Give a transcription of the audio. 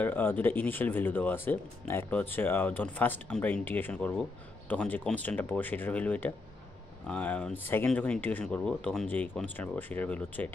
দুটা initial value দেওয়া আছে। একটা হচ্ছে যখন ফার্স্ট আমরা ইন্টিগ্রেশন করব তখন যে কনস্ট্যান্টটা পাবো সেটার ভ্যালু এটা, আর সেকেন্ড যখন ইন্টিগ্রেশন করব তখন যে কনস্ট্যান্ট পাবো সেটার ভ্যালু হচ্ছে এটা।